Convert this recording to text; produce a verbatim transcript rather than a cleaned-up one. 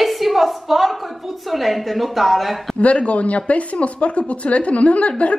Pessimo, sporco e puzzolente, notare. Vergogna, pessimo, sporco e puzzolente non è un albergo.